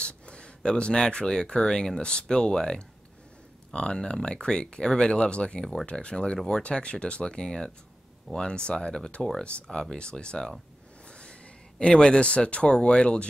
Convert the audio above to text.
That was naturally occurring in the spillway on my creek. Everybody loves looking at vortex. When you look at a vortex, you're just looking at one side of a torus, obviously so. Anyway, this toroidal